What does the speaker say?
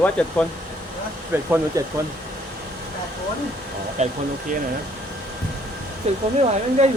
ว่า7 คน11 คนหรือ7 คน 8 คน อ๋อ8 คนโอเคหน่อยนะ10 คนไม่ไหวมันได้อยู่.